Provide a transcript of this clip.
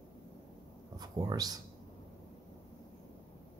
Of course.